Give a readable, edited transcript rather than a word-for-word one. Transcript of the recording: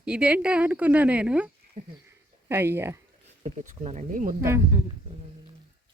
ఇదేంటా అనుకున్నా నేను. అయ్యా. తెప్పించుకున్నానండి ముద్ద.